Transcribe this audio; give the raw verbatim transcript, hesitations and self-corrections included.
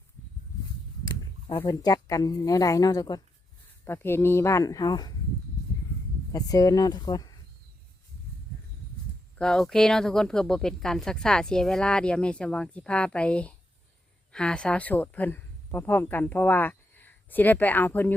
ว่าเพิ่นจัดกันแนวใดเนาะทุกคน ประเพณีบ้านเฮา ก็เชิญเนาะทุกคน ก็โอเคเนาะทุกคนเพื่อบ่เป็นการซักษาเสียเวลาเดี๋ยวแม่สว่างสิพาไป หาสาวโสดเพิ่นพร้อมๆกันเพราะว่า สิได้ไปเอาเพิ่นอยู่